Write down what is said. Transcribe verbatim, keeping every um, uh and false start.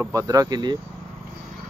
बदरा के लिए।